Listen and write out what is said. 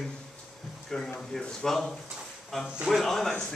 Going on here as well. The way that I like to